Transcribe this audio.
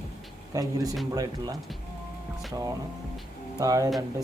കയ്യിൽ സിമ്പിളായിട്ടുള്ള സ്റ്റോണ്, താഴെ രണ്ട്.